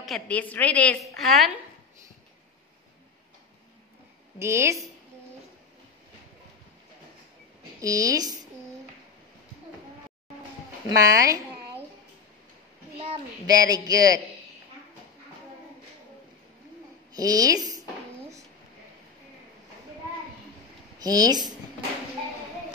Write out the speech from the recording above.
At this. Read this, Han. This is my mom. Very good. His. His.